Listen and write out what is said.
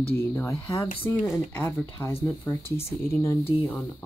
Now, I have seen an advertisement for a TC89D on